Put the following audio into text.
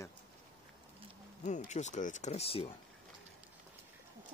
Ну, что сказать, красиво.